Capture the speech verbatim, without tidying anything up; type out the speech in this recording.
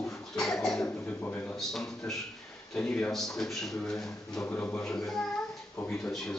Które On wypowiada. Stąd też te niewiasty przybyły do grobu, żeby powitać Jezusa.